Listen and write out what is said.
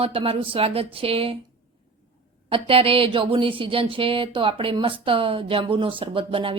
તમારું સ્વાગત છે. અત્યારે જાંબુની સિઝન છે, તો આપણે મસ્ત જાંબુનો શરબત બનાવી.